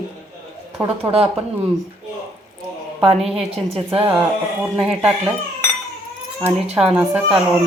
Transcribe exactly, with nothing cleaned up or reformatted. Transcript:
थोडं थोडं आपण पाणी हे चिंचेचं पूर्ण हे टाकलं आणि छान असं कालवून.